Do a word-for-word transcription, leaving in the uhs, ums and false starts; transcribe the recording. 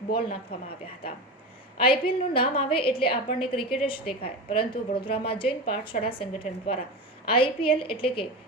બોલ નાખવામાં આવ્યા હતા. આઈપીએલનું નામ આવે એટલે આપણને ક્રિકેટ જ દેખાય, પરંતુ વડોદરામાં જૈન પાઠશાળા સંગઠન દ્વારા આઈપીએલ એટલે કે